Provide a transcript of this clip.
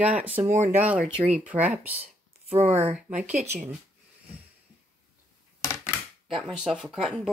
Got some more Dollar Tree preps for my kitchen. Got myself a cutting board.